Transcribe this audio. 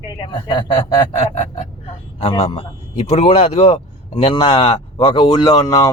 అమ్మమ్మ ఇప్పుడు కూడా అదిగో నిన్న ఒక ఊళ్ళో ఉన్నాం.